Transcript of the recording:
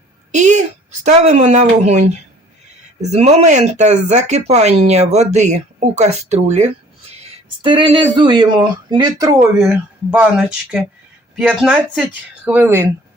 І ставимо на вогонь. З моменту закипання води у каструлі стерилізуємо літрові баночки 15 хвилин.